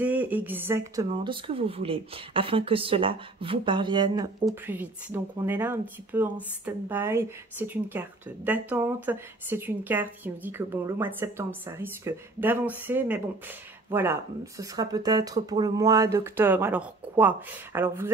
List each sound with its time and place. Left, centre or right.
0.0 s speech: centre